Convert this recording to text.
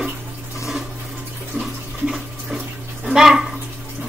I'm back.